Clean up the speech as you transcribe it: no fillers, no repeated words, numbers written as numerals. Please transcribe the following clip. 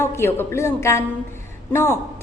เกี่ยวกับเรื่องการนอก